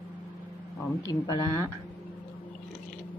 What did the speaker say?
หอมกลิ่นปลาร้า